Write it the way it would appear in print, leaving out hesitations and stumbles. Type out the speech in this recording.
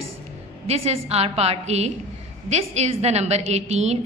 This is our part A. This is the number 18.